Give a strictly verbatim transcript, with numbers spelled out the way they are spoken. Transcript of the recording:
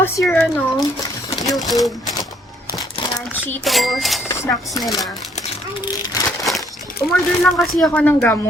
How's your, ano, YouTube? Yan, Cheetos, snacks nila. Umorder lang kasi ako ng gamot.